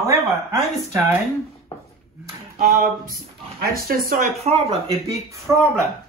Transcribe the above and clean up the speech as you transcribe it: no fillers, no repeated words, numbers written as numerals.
However, Einstein saw a problem, a big problem.